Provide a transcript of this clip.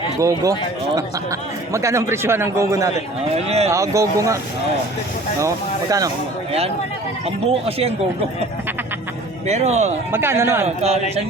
Gogo. Magkano ang presyo ng gogo natin? Oh, ano yan? Ah, gogo nga. Oo. Oo, magkano? Ayan. Ang buo kasi ang gogo. Pero Magkano naman? Ito, isang